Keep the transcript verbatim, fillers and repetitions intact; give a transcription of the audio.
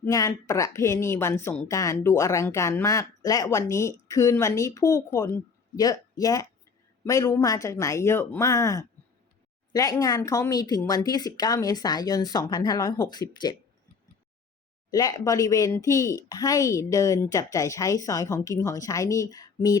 งานประเพณีวันสงกรานต์ดูอลังการมาก และวันนี้คืนวันนี้ผู้คนเยอะแยะ ไม่รู้มาจากไหนเยอะมาก และงานเขามีถึงวันที่ สิบเก้า เมษายน สองพันห้าร้อยหกสิบเจ็ด และบริเวณที่ให้เดินจับจ่ายใช้สอยของกินของใช้นี่มี